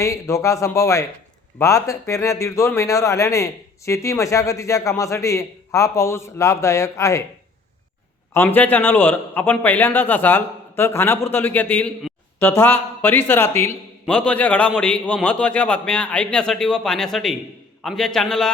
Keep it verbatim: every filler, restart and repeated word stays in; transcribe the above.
धोका संभव आहे. भात पेरण्या दीड दोन महिन्यावर आल्याने शेती मशागतीच्या कामासाठी हा पाऊस लाभदायक आहे. आमच्या चॅनलवर आपण पहिल्यांदाच असाल तर खानापूर तालुक्यातील तथा परिसरातील महत्त्वाच्या घडामोडी व महत्त्वाच्या बातम्या ऐकण्यासाठी व पाहण्यासाठी आमच्या चॅनलला.